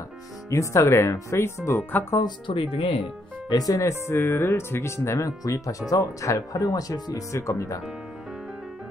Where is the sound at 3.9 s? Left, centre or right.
Left.